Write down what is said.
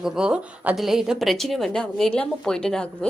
அதில் ஏதோ பிரச்சனை வந்து அவங்க இல்லாமல் போயிட்டதாகவும்.